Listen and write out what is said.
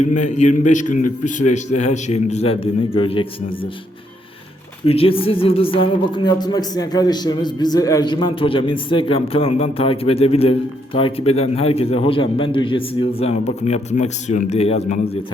20-25 günlük bir süreçte her şeyin düzeldiğini göreceksinizdir. Ücretsiz yıldızname bakım yaptırmak isteyen kardeşlerimiz bizi Ercüment Hocam Instagram kanalından takip edebilir. Takip eden herkese hocam ben de ücretsiz yıldızname bakım yaptırmak istiyorum diye yazmanız yeterli.